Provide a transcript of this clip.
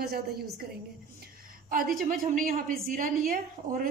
ज़्यादा यूज़ करेंगे। आधी चम्मच हमने यहाँ पे ज़ीरा लिया है और।